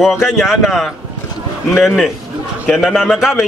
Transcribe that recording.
Wɔ kɛ nyɛna Nɛnɛ kɛ Nana amɛkɛ amɛ.